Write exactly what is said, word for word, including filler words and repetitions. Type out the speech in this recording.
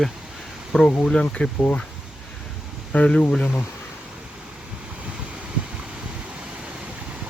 Прогулянки по Любліну.